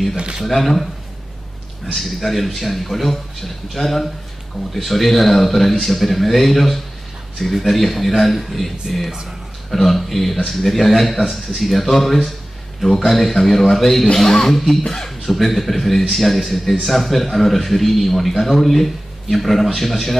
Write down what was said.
Solano, la secretaria Luciana Nicoló, ya la escucharon, como tesorera la doctora Alicia Pérez Medeiros, Secretaría General, la Secretaría de Actas Cecilia Torres, los vocales Javier Barreiro y Guido Nuti, suplentes preferenciales Etel Zaffer, Álvaro Fiorini y Mónica Noble, y en Programación Nacional.